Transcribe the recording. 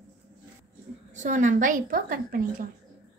So நம்ம இப்போ cut பண்ணிக்கலாம்.